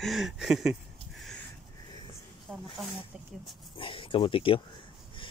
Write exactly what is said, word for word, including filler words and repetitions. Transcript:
Sana kamote yun. Kamutik yun.